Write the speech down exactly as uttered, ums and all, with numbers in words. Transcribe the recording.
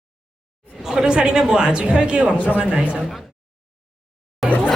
서른 살이면 뭐 아주 혈기왕성한 나이죠.